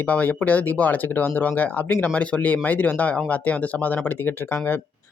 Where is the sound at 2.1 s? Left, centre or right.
Left.